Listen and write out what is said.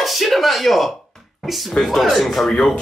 Shit about yo. It's Feds don't sing karaoke.